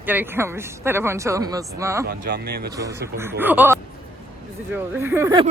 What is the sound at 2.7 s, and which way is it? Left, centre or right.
A man's voice, centre.